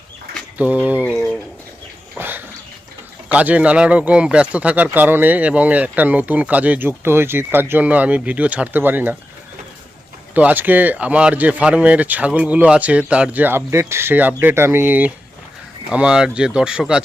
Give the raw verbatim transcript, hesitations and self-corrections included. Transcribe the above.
তো কাজে নানা রকম ব্যস্ত থাকার কারণে এবং একটা নতুন কাজে যুক্ত হয়েছি, তার জন্য আমি ভিডিও ছাড়তে পারি না। তো আজকে আমার যে ফার্মের ছাগলগুলো আছে তার যে আপডেট, সেই আপডেট আমি আমার যে দর্শক আছে।